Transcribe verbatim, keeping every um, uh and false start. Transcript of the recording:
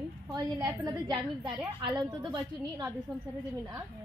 ᱦᱳᱭ ᱧᱮᱞᱮᱫ ᱯᱮ ᱚᱱᱟ ᱫᱚ ᱡᱟᱢᱤᱨ ᱫᱟᱨᱮ, ᱟᱞᱮ ᱚᱱᱛᱮ ᱫᱚ ᱵᱟᱹᱪᱩᱜ ᱱᱤᱡ, ᱱᱚᱣᱟ ᱫᱤᱥᱚᱢ ᱥᱮᱫ ᱨᱮᱜᱮ ᱢᱮᱱᱟᱜᱼᱟ।